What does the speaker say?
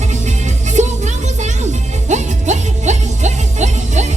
สู้เขาผู้สาว เฮ้ย เฮ้ย เฮ้ย เฮ้ย เฮ้ย เฮ้ย